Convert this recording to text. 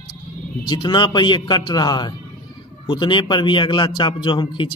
जितना पर ये कट रहा है उतने पर भी अगला चाप जो हम खींचे।